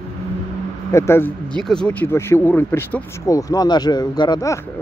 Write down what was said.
Это дико звучит вообще, уровень преступности в школах, но она же в городах.